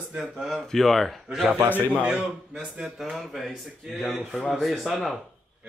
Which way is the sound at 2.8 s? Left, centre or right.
Centre.